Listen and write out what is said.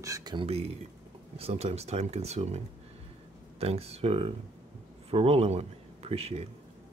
Which can be sometimes time consuming. Thanks for rolling with me. Appreciate it.